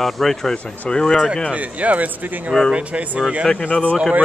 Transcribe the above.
About ray tracing. So here we are again. Yeah, we're speaking about ray tracing again. We're taking another look at